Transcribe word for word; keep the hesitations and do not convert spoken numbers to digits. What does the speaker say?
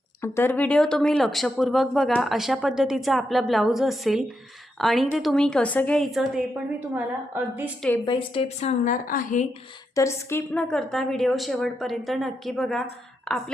तर व्हिडिओ तुम्ही लक्षपूर्वक बघा. अशा पद्धतीचा आपला ब्लाऊज असेल आणि ते तुम्ही कसं घ्यायचं ते पण मी तुम्हाला अगदी step by step सांगणार आहे. तर स्किप न करता व्हिडिओ शेवटपर्यंत नक्की बघा. आपल्या.